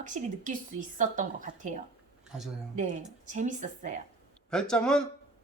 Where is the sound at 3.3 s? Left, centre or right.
Right.